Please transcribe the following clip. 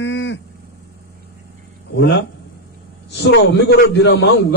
O la surɔ micro dira ma, an kun.